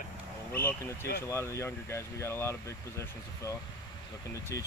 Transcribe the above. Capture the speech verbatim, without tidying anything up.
Well, we're looking to teach a lot of the younger guys. We got a lot of big positions to fill. Looking to teach.